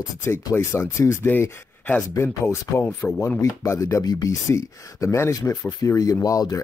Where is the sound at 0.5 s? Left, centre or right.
Left.